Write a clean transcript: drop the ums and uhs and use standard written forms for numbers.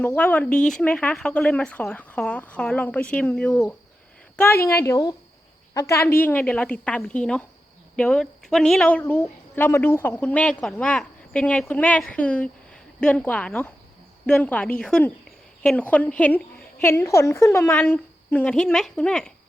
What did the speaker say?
บอกว่าวันดีใช่ไหมคะเขาก็เลยมาขอลองไปชิมดู ก็ยังไงเดี๋ยว อาการดียังไงเดี๋ยวเราติดตามอีกทีเนาะเดี๋ยววันนี้เรามาดูของคุณแม่ก่อนว่า เป็นไงคุณแม่คือเดือนกว่าเนาะเดือนกว่าดีขึ้น เห็นผลขึ้นประมาณ1 อาทิตย์ไหมคุณแม่